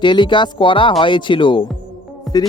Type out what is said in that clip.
Telecast করা হয়েছিল। শ্রী।